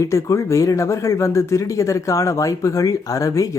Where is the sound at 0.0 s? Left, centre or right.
Left.